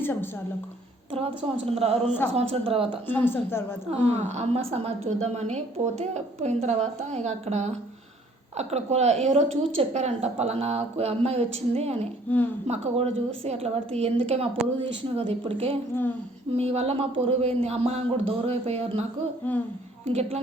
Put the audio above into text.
సంవత్సరాలకు? తర్వాత సంవత్సరం తర్వాత, 2 సంవత్సరం తర్వాత. సంవత్సరం తర్వాత. అమ్మ సమాధి చూద్దామని పోతే, పోయిన తర్వాత ఇక అక్కడ ఎవరో చూసి చెప్పారంట, పలానా అమ్మాయి వచ్చింది అని. మా అక్క కూడా చూసి అట్లా పడితే, ఎందుకే మా పరువు తీసినావు కదా ఇప్పటికే, మీ వల్ల మా పరువు పోయింది, అమ్మ నాన్న కూడా దూరం అయిపోయారు నాకు, ఇంకెట్లా.